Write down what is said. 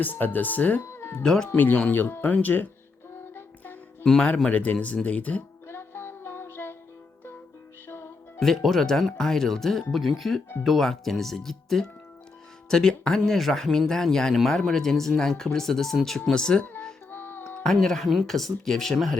Adası 4 milyon yıl önce Marmara Denizi'ndeydi ve oradan ayrıldı. Bugünkü Doğu Akdeniz'e gitti. Tabi anne rahminden, yani Marmara Denizi'nden Kıbrıs Adası'nın çıkması anne rahminin kasılıp gevşeme